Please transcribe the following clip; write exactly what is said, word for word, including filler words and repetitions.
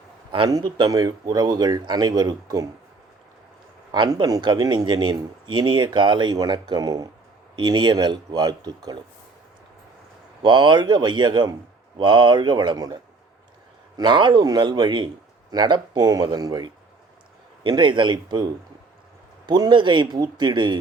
அன்பு தமிழ் உறவுகள் அனைவருக்கும் அன்பன் கவிநெஞ்சனின் இனிய காலை வணக்கமும் இனிய நல் வாழ்த்துக்களும். வாழ்க வையகம், வாழ்க வளமுடன். நாளும் நல்வழி, நடப்போம் அதன் வழி. இன்றைய தலைப்பு புன்னகை பூத்திடு.